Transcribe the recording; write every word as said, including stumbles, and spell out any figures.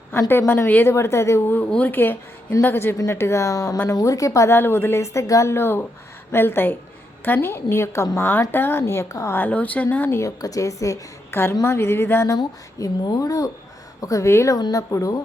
అంటే మనం ఏది పడితే అది ఊ ఊరికే ఇందాక చెప్పినట్టుగా మనం ఊరికే పదాలు వదిలేస్తే గాల్లో వెళ్తాయి. కానీ నీ యొక్క మాట, నీ యొక్క ఆలోచన, నీ యొక్క చేసే కర్మ విధి విధానము, ఈ మూడు ఒకవేళ ఉన్నప్పుడు.